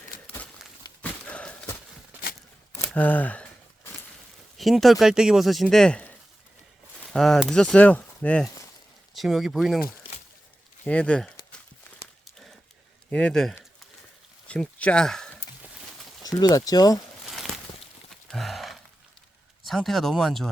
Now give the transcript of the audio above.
아, 흰털 깔때기 버섯인데, 아, 늦었어요. 네, 지금 여기 보이는 얘네들 지금 쫙 줄로 났죠? 아, 상태가 너무 안 좋아.